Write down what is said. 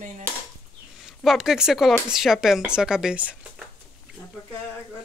Vó, por que que você coloca esse chapéu na sua cabeça? É porque agora.